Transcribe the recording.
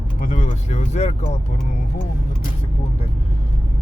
Подивилась в ліве дзеркало, повернула голову на пів секунди.